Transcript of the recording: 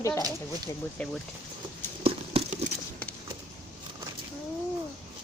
Butte, butte, butte.